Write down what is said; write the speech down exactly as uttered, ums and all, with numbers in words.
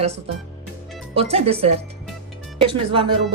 Красота. Оце десерт. Ж ми з вами робили.